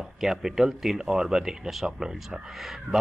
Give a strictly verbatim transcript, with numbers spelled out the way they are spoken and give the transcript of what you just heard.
Capital तीन अर्ब देख्न सक्नुहुन्छ।